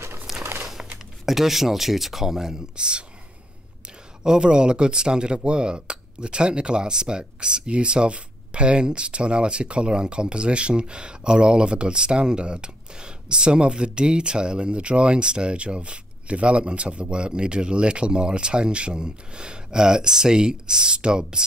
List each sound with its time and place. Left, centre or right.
0.3 s a sound: centre
1.2 s speech: centre
2.7 s speech: right
4.2 s speech: right